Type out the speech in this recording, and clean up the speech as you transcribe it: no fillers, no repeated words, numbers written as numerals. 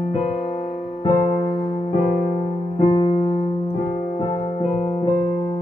(no speech)